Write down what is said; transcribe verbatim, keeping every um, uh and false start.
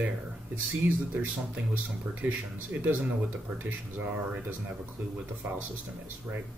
There. It sees that there's something with some partitions. It doesn't know what the partitions are. It doesn't have a clue what the file system is, right?